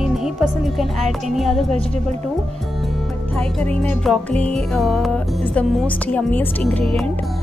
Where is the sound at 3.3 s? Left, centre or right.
Centre.